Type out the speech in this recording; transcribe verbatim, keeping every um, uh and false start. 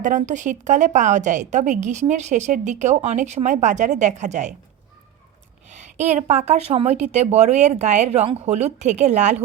সাধারণত শীতকালে পাওয়া যায়, তবে গ্রীষ্মের শেষের দিকেও অনেক সময় বাজারে দেখা যায়। এর পাকার সময়টিতে বড়ইয়ের গায়ের রং হলুদ থেকে লাল।